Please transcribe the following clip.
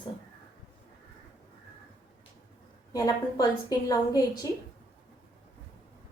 याला पण pearls pin लावून घ्यायची.